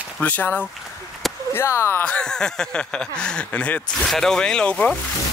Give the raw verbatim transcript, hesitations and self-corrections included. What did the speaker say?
Luciano? Ja! Een hit. Ga je er overheen lopen?